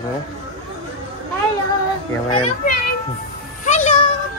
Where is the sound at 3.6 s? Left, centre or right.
Left.